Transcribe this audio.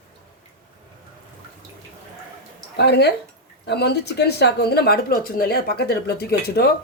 பாருங்கள், நம்ம வந்து சிக்கன் ஸ்டாக்கை வந்து நம்ம அடுப்பில் வச்சுருந்தோம் இல்லையா, பக்கத்து அடுப்பில் தூக்கி வச்சுட்டோம்.